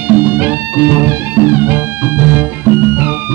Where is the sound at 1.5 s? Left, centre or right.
Right.